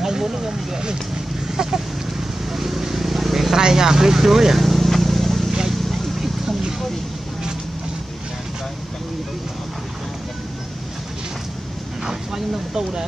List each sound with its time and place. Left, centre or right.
0.0 s speech: centre
1.5 s a sound: centre
2.5 s vehicle: centre
3.5 s speech: centre
4.6 s vehicle: centre
12.4 s a sound: centre